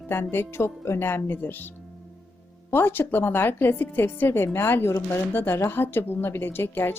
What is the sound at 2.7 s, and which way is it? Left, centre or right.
A woman's voice, left.